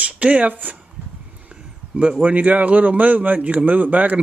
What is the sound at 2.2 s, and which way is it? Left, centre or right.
A man's voice, right.